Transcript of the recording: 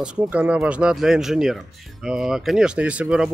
Насколько она важна для инженера? Конечно, если вы работаете